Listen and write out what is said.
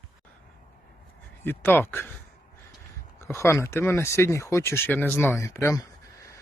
І так, кохана, ти мене сьогодні хочеш, я не знаю, прям.